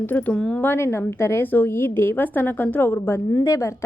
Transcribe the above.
ತುಂಬಾ ನಂಬ್ತಾರೆ. ಸೊ ಈ ದೇವಸ್ಥಾನಕ್ಕಂತೂ ಅವ್ರು ಬಂದೇ ಬರ್ತಾರೆ.